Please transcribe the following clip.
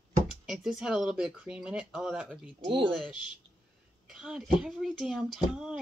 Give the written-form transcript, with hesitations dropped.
If this had a little bit of cream in it, oh, that would be delish. God, every damn time.